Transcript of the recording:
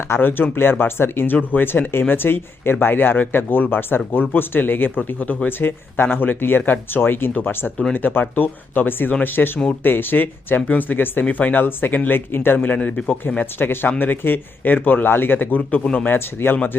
আরও একজন প্লেয়ার বার্সার ইনজুর্ড হয়েছেন এই ম্যাচেই। এর বাইরে আরও একটা গোল বার্সার গোলপোস্টে লেগে প্রতিহত হয়েছে, তা না হলে ক্লিয়ার কাট জয় কিন্তু বার্সা তুলে নিতে পারত। তবে সিজনের শেষ মুহূর্তে এসে চ্যাম্পিয়ন্স লিগের semifinal second leg inter মিলানের বিপক্ষে ম্যাচটাকে সামনে রেখে এরপর লা লিগাতে গুরুত্বপূর্ণ ম্যাচ রিয়াল মাদ্রিদ।